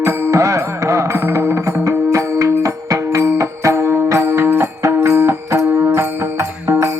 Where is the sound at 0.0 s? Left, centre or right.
Right.